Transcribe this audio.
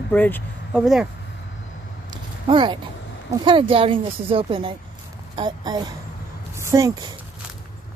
Bridge over there. All right. I'm kind of doubting this is open. I think.